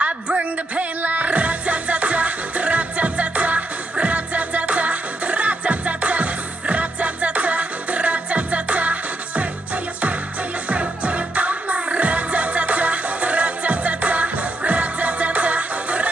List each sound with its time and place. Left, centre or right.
0.0 s music: right
10.7 s music: right